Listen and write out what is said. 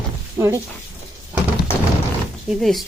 ನೋಡಿ, ಇದು ಇಷ್ಟ.